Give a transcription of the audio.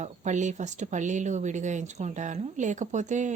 First పల్లీలు విడిగా ఎంచుకుంటాను, లేకపోతే.